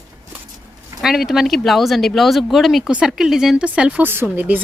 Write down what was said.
And with మనకి blouse అండి. Blouse కూడా మీకు సర్కిల్ డిజైన్తో సెల్ఫ్ వస్తుంది డిజైన్.